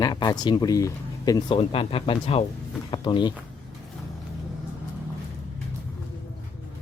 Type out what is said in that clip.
ณปราจีนบุรีเป็นโซนบ้านพักบ้านเช่านะครับตรงนี้